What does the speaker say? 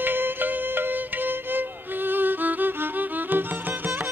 (no speech)